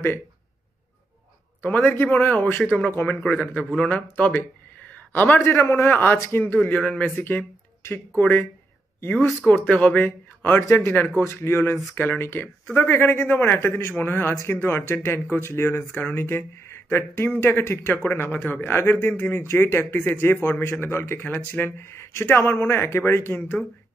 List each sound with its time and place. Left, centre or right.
1.6 s a man's voice: left
2.9 s speech: left
3.3 s a man's voice: centre; by 9.3 s left
9.5 s a man's voice: left